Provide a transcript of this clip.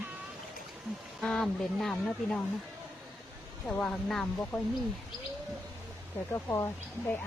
น้ำเล่นน้ำเนาะพี่น้องเนาะ แต่ว่าน้ำบ่ค่อยมี แต่ก็พอได้